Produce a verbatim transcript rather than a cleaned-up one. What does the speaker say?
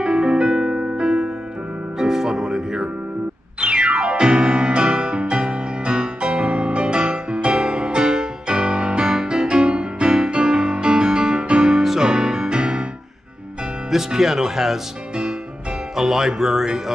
It's a fun one in here. So this piano has a library of